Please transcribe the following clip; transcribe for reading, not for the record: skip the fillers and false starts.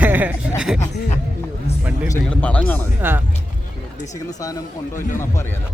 നിങ്ങൾ പടം കാണാം. ഉദ്ദേശിക്കുന്ന സാധനം ഉണ്ടോ ഇല്ലയോ അപ്പം അറിയാലോ.